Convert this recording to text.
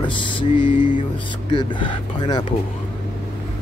Let's see what's good. Pineapple.